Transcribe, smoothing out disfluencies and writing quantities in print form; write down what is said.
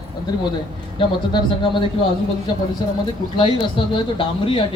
मंत्री महोदय, या मतदारसंघामध्ये किंवा आजूबाजूच्या परिसरामध्ये कुठलाही रस्ता जो आहे तो डांबरी या.